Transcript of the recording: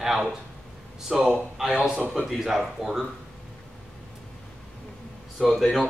Out. So I also put these out of order. So they don't.